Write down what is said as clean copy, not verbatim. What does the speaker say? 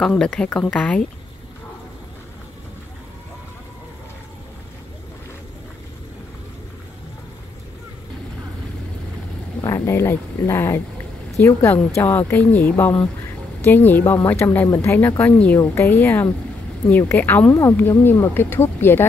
Con đực hay con cái. Và đây là chiếu gần cho cái nhị bông. Cái nhị bông ở trong đây mình thấy nó có nhiều cái ống không, giống như một cái thuốc vậy đó.